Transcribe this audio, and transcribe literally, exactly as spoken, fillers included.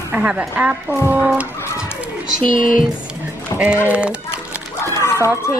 I have an apple, cheese, and saltine.